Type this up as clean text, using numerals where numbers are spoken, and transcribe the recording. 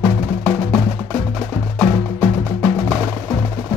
(no speech)